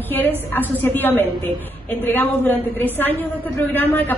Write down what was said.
Mujeres asociativamente. Entregamos durante 3 años de este programa.